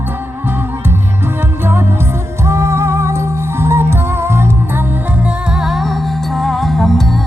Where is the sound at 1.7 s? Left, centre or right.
Right.